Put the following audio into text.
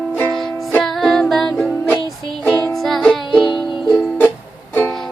สาบานว่าไม่เสียใจ